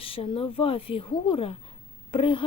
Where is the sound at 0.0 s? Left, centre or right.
Centre.